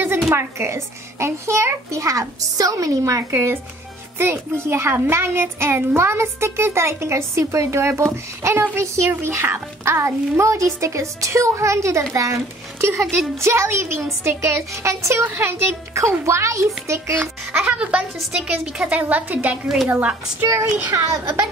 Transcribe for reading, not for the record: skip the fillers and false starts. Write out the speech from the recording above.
And markers. And here we have so many markers. We have magnets and llama stickers that I think are super adorable. And over here we have emoji stickers, 200 of them, 200 jelly bean stickers, and 200 kawaii stickers. I have a bunch of stickers because I love to decorate a lot. Here we have a bunch